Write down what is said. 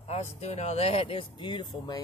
I was doing all that, and it was beautiful, man.